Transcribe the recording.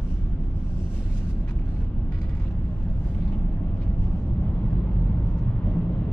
(no speech)